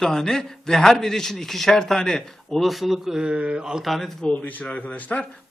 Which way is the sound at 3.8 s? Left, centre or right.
Centre.